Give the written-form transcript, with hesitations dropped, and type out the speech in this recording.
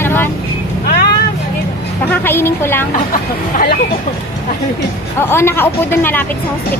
Naman. Ah, Pakakainin ko lang. Akala ko. Oo, nakaupo dun malapit sa hospital.